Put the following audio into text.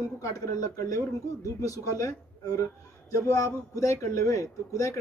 उनको काट कर अलग कर ले और उनको धूप में सुखा लें। और जब आप खुदाई कर ले तो खुदाई।